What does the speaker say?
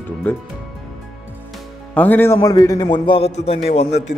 അങ്ങനെ നമ്മൾ വീടിന്റെ മുൻഭാഗത്ത് തന്നെ വന്നെത്തി.